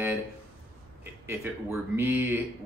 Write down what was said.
If it were me,